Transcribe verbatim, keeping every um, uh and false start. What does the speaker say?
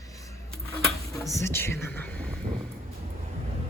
Зачинено.